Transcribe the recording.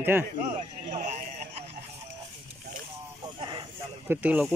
Thiab. Ko tw los kuj.